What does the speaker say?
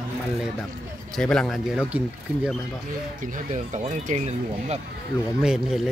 มันเลยแบบใช้พลังงานเยอะแล้วกินขึ้นเยอะไหมพ่อ นี่กินเท่าเดิมแต่ว่ากางเกงเนี่ยหลวมแบบ หลวมเห็นเลย